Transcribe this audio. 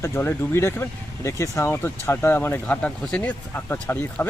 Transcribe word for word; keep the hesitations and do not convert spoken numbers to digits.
জলে ডুবিয়ে রাখবেন, রেখে সাধারণত ছালটা মানে ঘাটা ঘষে নিয়ে আখটা ছাড়িয়ে খাবেন।